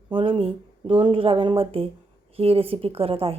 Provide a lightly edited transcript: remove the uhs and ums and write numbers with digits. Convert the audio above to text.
म्हणून मी दोन रव्यांमध्ये ही रेसिपी करत आहे.